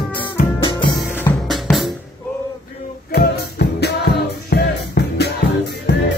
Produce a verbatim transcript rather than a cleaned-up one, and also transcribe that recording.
Ouve o canto gaúchesco brasileiro.